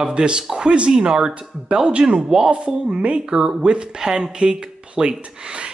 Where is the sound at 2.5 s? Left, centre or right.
Right.